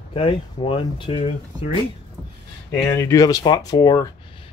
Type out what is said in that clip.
Okay, 1, 2, 3. And you do have a spot for